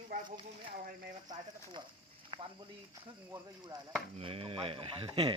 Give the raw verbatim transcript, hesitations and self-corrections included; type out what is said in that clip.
บ้านผมผมไม่เอาให้แม่มันตายสักตัว ฟันบุรีครึ่งมวนก็อยู่ได้แล้ว นี่